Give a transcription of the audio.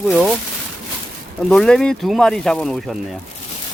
고요. 놀래미 두 마리 잡아 놓으셨네요.